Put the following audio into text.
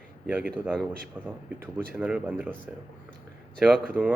이야기도 나누고 싶어서 유튜브 채널을 만들었어요. 제가 그동안